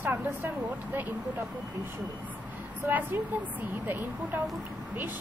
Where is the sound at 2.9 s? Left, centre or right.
Right.